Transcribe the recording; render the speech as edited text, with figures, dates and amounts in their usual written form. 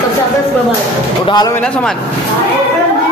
सबसे आदर्श बाबा। उठा लो ना सामान।